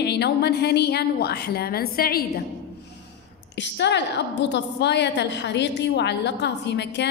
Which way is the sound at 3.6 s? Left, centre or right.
Left.